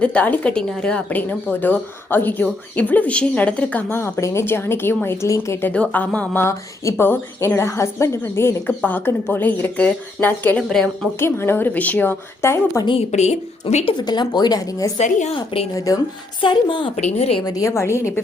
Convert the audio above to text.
தாலி கட்டினாரு அப்படின்னும் போதும், ஐயோ இவ்வளோ விஷயம் நடந்திருக்காமா அப்படின்னு ஜானகியும் மைதிலியும் கேட்டதோ, ஆமாம் ஆமாம், இப்போ என்னோட ஹஸ்பண்ட் வந்து எனக்கு பார்க்கணும் போல இருக்கு, நான் கிளம்புறேன், முக்கியமான ஒரு விஷயம், தயவு பண்ணி இப்படி வீட்டை விட்டெல்லாம் போயிடாதீங்க சரியா அப்படின்னதும் சரிம்மா அப்படின்னு ரேவதியை வழி அனுப்பி.